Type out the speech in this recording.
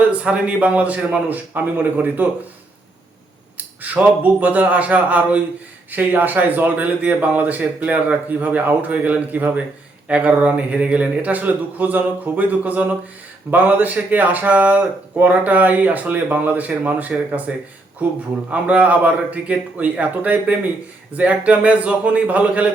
ছাড়েনি বাংলাদেশের মানুষ, আমি মনে করি। তো সব বুক বাঁধা আশা আর ওই সেই আশায় জল ঢেলে দিয়ে বাংলাদেশের প্লেয়াররা কিভাবে আউট হয়ে গেলেন, কিভাবে 11 রানে হেরে গেলেন, এটা আসলে দুঃখজনক, খুবই দুঃখজনক। বাংলাদেশকে আশা করাটাই আসলে বাংলাদেশের মানুষের কাছে খুব ভুল। আমরা আবার ক্রিকেট ওই এতটাই প্রেমী যে একটা ম্যাচ যখনই ভালো খেলে।